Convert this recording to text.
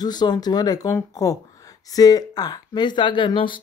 Do something wey dem come call say, ah, make Instagram no.